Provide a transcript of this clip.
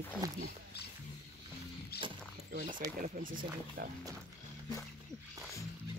Aquí. Porque bueno, se ve que los franceses les gustaba.